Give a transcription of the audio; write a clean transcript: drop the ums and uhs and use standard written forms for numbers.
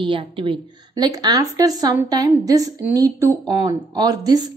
Deactivate. Like after some time this need to on or this